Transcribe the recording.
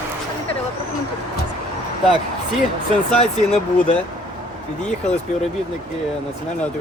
Пане Кирило, прокоментуйте, будь ласка. Так, всі сенсації не буде. Під'їхали співробітники Національного.